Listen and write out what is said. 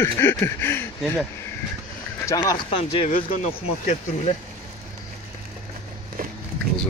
Неме? Жаңарыктан же Өзгөндөн кумап келип туруп эле.